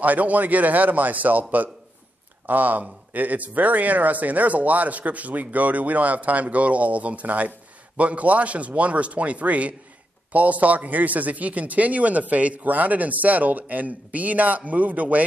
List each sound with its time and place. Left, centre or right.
0.0 s speech: right